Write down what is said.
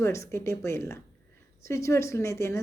Words கிட்டே போயிடலாம். ஸ்விட்ச் வேர்ட்ஸில் நேற்று என்ன